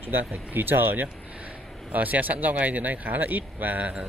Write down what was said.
Chúng ta phải ký chờ nhé. Xe sẵn giao ngay thì nay khá là ít và.